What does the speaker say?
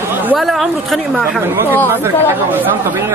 ولا عمره اتخانق مع حد. من وجهه نظرك هو إنسان طبيعي؟